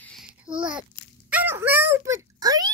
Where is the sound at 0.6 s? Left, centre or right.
Centre.